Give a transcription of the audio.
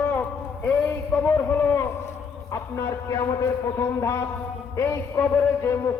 এই কবর হলো আপনার কিয়ামতের প্রথম ধাপ। এই কবরে যে মুখ।